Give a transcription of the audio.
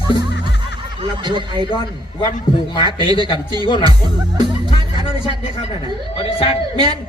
ลำเพลินไอดอล วันผูกหมาเตะด้วยกันจี้คนหนักคน ผ่านการออดิชั่นเนี่ยครับนั่นน่ะ ออดิชั่น แมน